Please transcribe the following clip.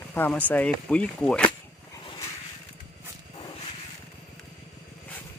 พามาใส่ปุ๋ยกล้วย